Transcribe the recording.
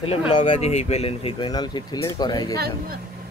ଥିଲେ ବ୍ଲଗ୍ ଆଜି ହେଇପାରିଲେନି, ସେଇଥିପାଇଁ, ନହେଲେ ସେ ଥିଲେ କରାହେଇଯାଇଥାନ୍ତା।